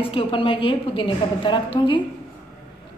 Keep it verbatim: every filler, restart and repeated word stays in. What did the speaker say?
इसके ऊपर मैं ये पुदीने का पत्ता रख दूँगी।